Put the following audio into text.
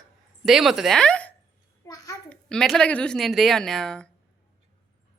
దెయ్యం వస్తుందా? మెట్ల దగ్గర చూసింది ఏంటి దెయ్యాన్నా?